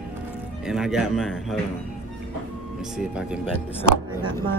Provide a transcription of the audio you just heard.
And I got mine. Hold on. Let me see if I can back this up. I got mine.